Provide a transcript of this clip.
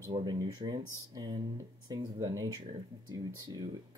Absorbing nutrients and things of that nature due to